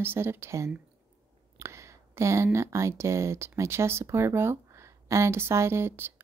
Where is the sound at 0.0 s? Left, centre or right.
Right.